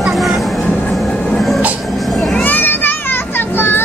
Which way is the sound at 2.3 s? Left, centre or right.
Left.